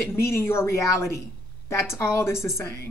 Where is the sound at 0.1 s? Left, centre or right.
Left.